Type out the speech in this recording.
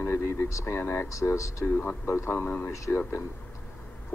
To expand access to both home ownership and